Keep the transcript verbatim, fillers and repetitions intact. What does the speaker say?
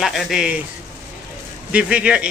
the, the video.